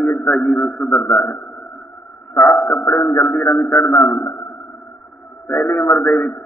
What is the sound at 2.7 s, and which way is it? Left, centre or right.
Speech, left.